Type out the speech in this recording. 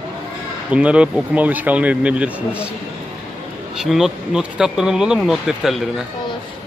Bunları alıp okuma alışkanlığı edinebilirsiniz. Şimdi not kitaplarını bulalım mı, not defterlerini? Olur.